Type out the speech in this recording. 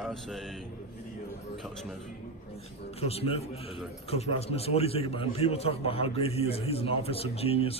I say Coach Smith. Coach Smith? Yes, sir. Coach Rod Smith. So what do you think about him? People talk about how great he is. He's an offensive genius.